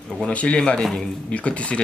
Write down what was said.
요거는 실리마린 밀크티슬.